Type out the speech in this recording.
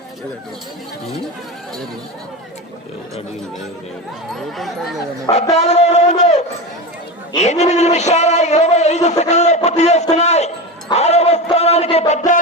14వ round 8 నిమిషాల 25 సెకండ్లు పూర్తి చేస్తున్నాయి. 6వ స్థానానికి 14.